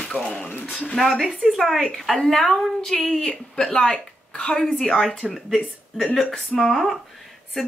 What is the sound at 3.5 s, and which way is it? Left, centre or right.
Speech, centre.